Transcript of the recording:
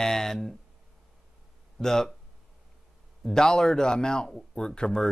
And the dollar to amount conversion.